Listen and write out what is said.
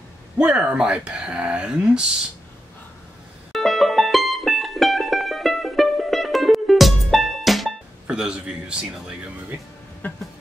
Where are my pants? For those of you who've seen the Lego Movie.